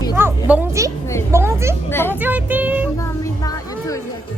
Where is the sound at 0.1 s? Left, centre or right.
Centre.